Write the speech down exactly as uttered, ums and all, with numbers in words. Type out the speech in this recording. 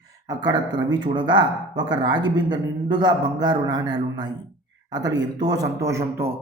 అక్కడ త్రవ్వి చూడగా ఒక రాగి బిందె నిండుగా బంగారు నాణేలున్నాయి. అతడు ఎంతో సంతోషంతో.